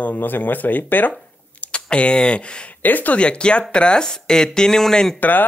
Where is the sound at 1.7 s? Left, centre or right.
Left.